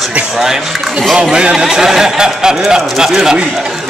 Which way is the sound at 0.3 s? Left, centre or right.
Centre.